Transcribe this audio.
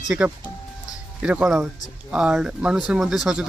Check up করা, এটা করা হচ্ছে। আর মানুষের মধ্যে সচেতন।